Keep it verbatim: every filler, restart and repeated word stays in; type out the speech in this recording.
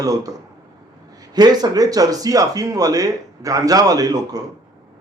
होतं. हे सगळे चरसी, अफीमवाले, गांजावाले लोक.